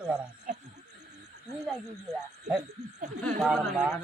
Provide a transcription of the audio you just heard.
வரேன். நீ தான் கேட்கிற. பாரம்பா.